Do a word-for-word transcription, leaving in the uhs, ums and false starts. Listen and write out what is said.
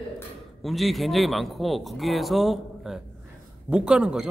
움직임이 굉장히 많고 거기에서 예, 못 가는 거죠.